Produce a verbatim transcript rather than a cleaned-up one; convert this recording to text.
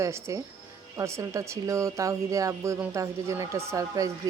আসছে। পার্সেলটা ছিল তাওহিদের আব্বু এবং তাওহিদের জন্য একটা সারপ্রাইজ।